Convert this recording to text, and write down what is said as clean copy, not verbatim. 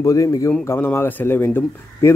போது மிகவும் கவனமாக செல்ல வேண்டும்.